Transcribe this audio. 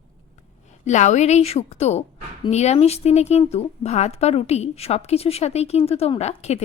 লাউয়ের এই শুক্তো নিরামিষ দিনে কিন্তু ভাত বা রুটি সব কিছুর সাথেই কিন্তু তোমরা খেতে।